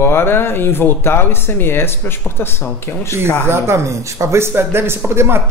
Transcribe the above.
Agora em voltar o ICMS para exportação, que é um escárnio. Exatamente. Deve ser para poder matar.